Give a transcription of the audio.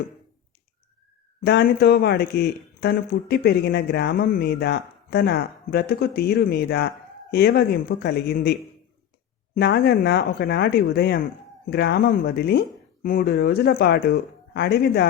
దానితో వాడికి తను పుట్టి పెరిగిన గ్రామం మీద, తన బ్రతుకు తీరు మీద ఏవగింపు కలిగింది. నాగన్న ఒకనాటి ఉదయం గ్రామం వదిలి 3 రోజుల పాటు అడవి.